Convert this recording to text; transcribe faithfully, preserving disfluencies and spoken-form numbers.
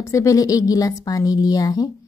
सबसे पहले एक गिलास पानी लिया है।